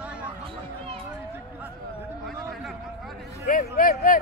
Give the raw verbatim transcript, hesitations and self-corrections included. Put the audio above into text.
Ver ver ver.